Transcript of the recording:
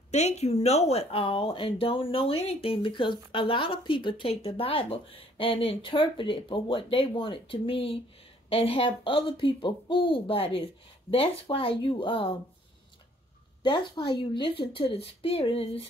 Think you know it all and don't know anything, because a lot of people take the Bible and interpret it for what they want it to mean and have other people fooled by this. That's why you listen to the Spirit, and the